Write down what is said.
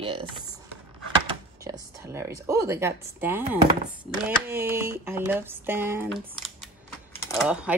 Just hilarious. Oh, they got stands. Yay. I love stands. Oh, I